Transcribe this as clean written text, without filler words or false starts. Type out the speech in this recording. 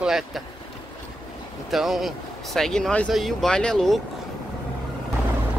Bicicleta. Então, segue nós aí, o baile é louco.